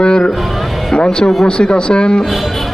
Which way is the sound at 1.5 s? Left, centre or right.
Left.